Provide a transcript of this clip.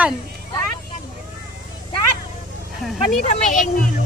จัด วันนี้ทำไมเอง